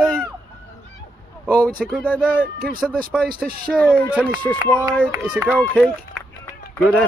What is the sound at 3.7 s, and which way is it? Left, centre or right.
Speech, centre.